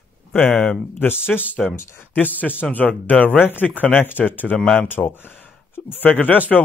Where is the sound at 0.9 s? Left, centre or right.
Left.